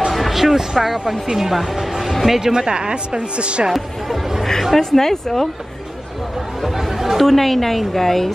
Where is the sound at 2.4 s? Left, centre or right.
Centre.